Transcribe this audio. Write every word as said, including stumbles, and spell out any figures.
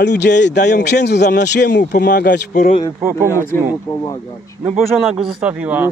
Ludzie dają księdzu zamiast jemu pomagać, po, po, pomóc mu. Pomagać? No bo żona go zostawiła. No.